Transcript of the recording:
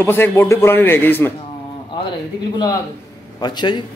तो बस एक बॉडी पुरानी रह गई इसमें। हाँ, आग लग रही थी बिल्कुल आग। अच्छा जी।